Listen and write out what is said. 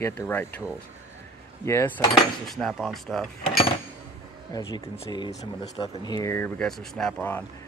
Get the right tools. Yes, I have some Snap-on stuff. As you can see, some of the stuff in here. We got some Snap-on.